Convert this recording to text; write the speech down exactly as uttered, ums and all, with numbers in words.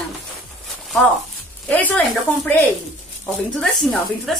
Ó, esse eu lembro, eu comprei. Ó, vem tudo assim, ó, vem tudo assim.